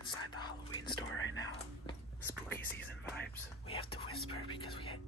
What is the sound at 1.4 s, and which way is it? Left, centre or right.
Whispering, centre.